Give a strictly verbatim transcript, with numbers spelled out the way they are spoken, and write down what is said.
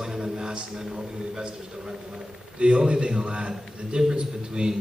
Them en masse and then hoping the investors don't rent them out. The only thing I'll add, the difference between